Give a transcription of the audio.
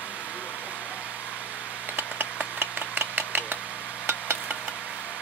(no speech)